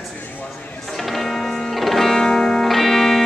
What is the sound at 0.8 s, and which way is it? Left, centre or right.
Music, centre.